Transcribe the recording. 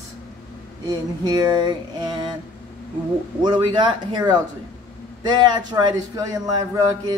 In here, and what do we got? Hair algae. That's right, Australian live rock.